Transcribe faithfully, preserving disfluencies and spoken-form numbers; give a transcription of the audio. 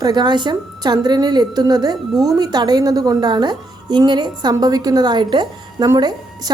പ്രകാശം ചന്ദ്രനിൽ എത്തുന്നത് ഭൂമി തടയുന്നത് കൊണ്ടാണ് ഇങ്ങനെ സംഭവിക്കുന്നതായിട്ട് നമ്മുടെ.